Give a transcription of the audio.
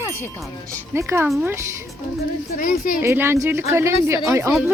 Şey kalmış. Ne kalmış? Eğlenceli kalem diyor. Ay abla.